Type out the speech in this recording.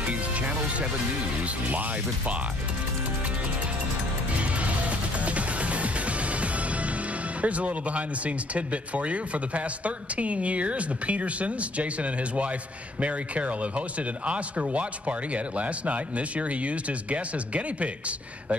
Is Channel 7 News live at 5. Here's a little behind-the-scenes tidbit for you. For the past 13 years, the Petersons, Jason and his wife, Mary Carroll, have hosted an Oscar watch party at it last night. And this year he used his guests as guinea pigs. They